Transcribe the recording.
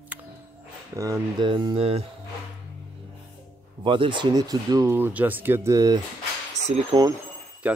And then what else you need to do, just get the silicone.